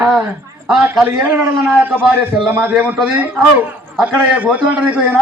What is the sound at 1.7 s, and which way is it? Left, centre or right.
A man's voice, right.